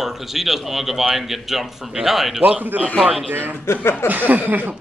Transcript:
Because he doesn't want to go by and get jumped from behind. Welcome to the party, Dan.